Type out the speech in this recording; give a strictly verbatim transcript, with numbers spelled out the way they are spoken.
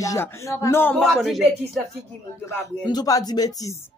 Ji a. Non, m pa bwè nan ji a. Di betiz nan figi moun, yo pa bwè. M di w pa di betiz.